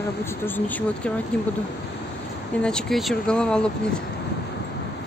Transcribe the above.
Работе тоже ничего открывать не буду. Иначе к вечеру голова лопнет.